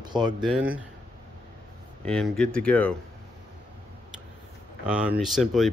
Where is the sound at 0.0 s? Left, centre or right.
Centre.